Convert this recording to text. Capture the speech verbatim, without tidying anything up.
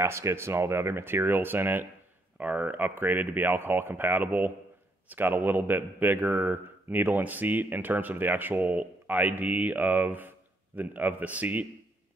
Gaskets and all the other materials in it are upgraded to be alcohol compatible. It's got a little bit bigger needle and seat in terms of the actual I D of the, of the seat.